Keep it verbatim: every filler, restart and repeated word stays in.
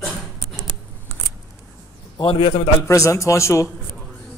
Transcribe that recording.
هون بيعتمد على ال present، هون شو؟